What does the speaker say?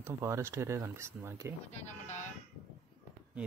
మొత్తం forest area కనిపిస్తుంది మనకి.